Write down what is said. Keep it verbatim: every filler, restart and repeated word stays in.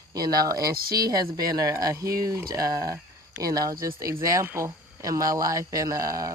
You know, and she has been a, a huge, uh, you know, just example in my life, and uh,